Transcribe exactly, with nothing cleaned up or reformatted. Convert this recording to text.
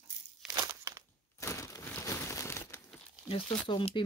Estos son